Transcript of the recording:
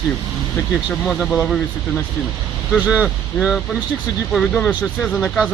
Таких, щоб можна було вивісити на стіну. Тож помічник судді повідомив, що це за наказом.